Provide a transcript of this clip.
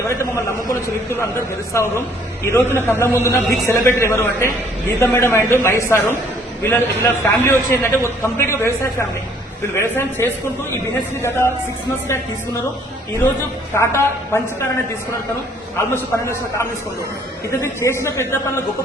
ఎవరైతే మమ్మల్ని నమ్ముకుని వచ్చిన వ్యక్తులు అందరూ గెలుస్తా ఉన్నారు. ఈ రోజున కళ్ళ ముందున్న బిగ్ సెలబ్రిటీ ఎవరు అంటే Gita madam and Mahesh sir. వీళ్ళ ఫ్యామిలీ వచ్చి ఏంటంటే కంప్లీట్ గా వ్యవసాయ ఫ్యామిలీ. వీళ్ళు వ్యవసాయం చేసుకుంటూ ఈ బిజినెస్ ని గత 6 మంత్స్ బ్యాక్ తీసుకున్నారు. ఈ రోజు టాటా పంచ్ కార్ అనేది తీసుకున్నారు. తను ఆల్మోస్ట్ 12 లక్షల కార్ తీసుకున్నారు. ఇతను చేసిన పెద్ద పనులు గొప్ప.